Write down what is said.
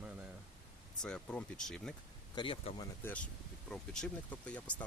Мене це промпідшипник. Каретка в мене теж під промпідшипник, тобто я поставив.